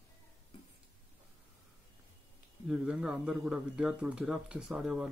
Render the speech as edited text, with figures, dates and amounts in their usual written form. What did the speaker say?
ఈ విధంగా అందరూ కూడా విద్యార్థులు జిరాఫ్ చెస్ ఆడేవాళ్ళు.